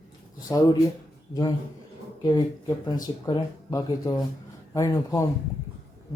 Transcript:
તો સારું રહે. જોઈ કેવી કેપ્ટનશીપ કરે. બાકી તો અહીંનું ફોર્મ.